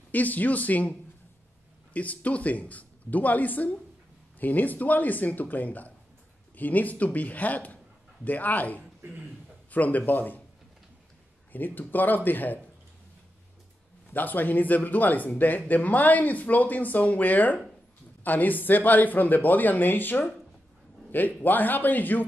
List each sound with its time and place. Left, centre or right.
0.1 s speech: left
2.0 s speech: left
11.5 s speech: left
14.1 s speech: left